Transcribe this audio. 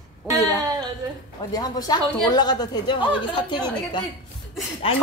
아, 맞아요. 어디 한번 샥 더 올라가도 되죠? 여기 사택이니까. 근데 아니.